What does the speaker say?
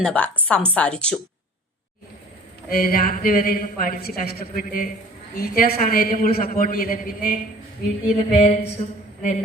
എന്നിവർ സംസാരിച്ചു. രാത്രി വരെ ഇരുന്ന് പഠിച്ച് കഷ്ടപ്പെട്ട് ടീച്ചേഴ്സാണ് ഏറ്റവും കൂടുതൽ സപ്പോർട്ട് ചെയ്തത്. പിന്നെ വീട്ടിൽ നിന്ന് പേരൻസും അങ്ങനെ.